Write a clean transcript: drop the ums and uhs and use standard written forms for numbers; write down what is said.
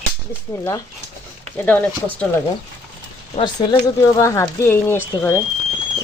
বিসমিল্লাহ, এটা অনেক কষ্ট লাগে। আমার ছেলে যদিও বা হাত দিয়ে এই নিয়ে আসতে পারে।